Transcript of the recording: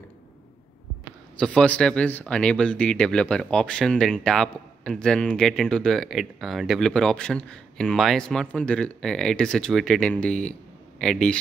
So first step is enable the developer option, then tap and then get into the developer option. In my smartphone, it is situated in the additional.